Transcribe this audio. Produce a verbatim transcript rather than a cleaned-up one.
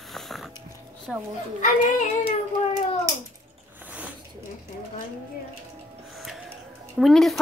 So we'll do I'm in a portal. We need to